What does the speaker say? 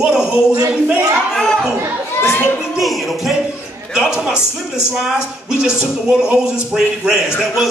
Water hose and we made our own pool. That's what we did, okay? Y'all talking about slip and slides? We just took the water hose and sprayed the grass. That was